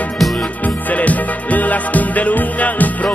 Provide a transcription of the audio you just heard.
Înțelept îl ascunde lumea în.